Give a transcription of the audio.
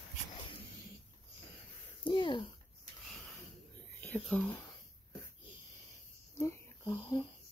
Yeah. There you go. There you go.